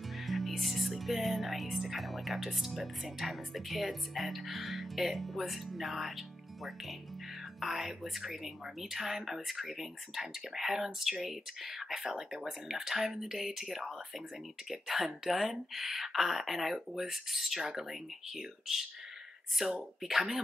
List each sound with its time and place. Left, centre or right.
0.3 s speech: centre